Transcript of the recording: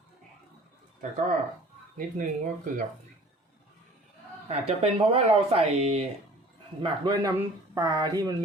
แต่ก็นิดนึงว่าเกือบ อาจจะเป็นเพราะว่าเราใส่ หมักด้วยน้ำปลาที่มัน